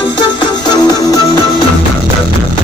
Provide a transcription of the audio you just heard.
(no speech)